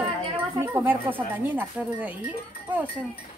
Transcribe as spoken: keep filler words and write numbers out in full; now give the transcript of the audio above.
Ni comer cosas dañinas, pero de ahí puedo ser.